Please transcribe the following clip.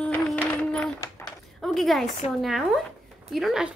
Okay guys, so now you don't